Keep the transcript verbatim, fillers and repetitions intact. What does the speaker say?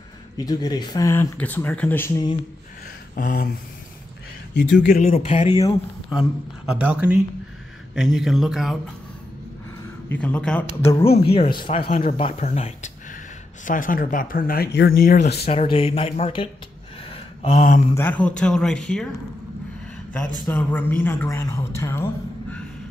You do get a fan, get some air conditioning. Um, you do get a little patio, um, a balcony, and you can look out. You can look out. The room here is five hundred baht per night. five hundred baht per night. You're near the Saturday night market. Um, that hotel right here, that's the Ramina Grand Hotel.